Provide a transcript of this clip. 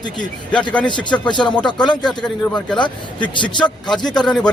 की या ठिकाणी शिक्षक पेशाला मोठा कलंक या ठिकाणी निर्माण केला की शिक्षक खाजगीकरणाने.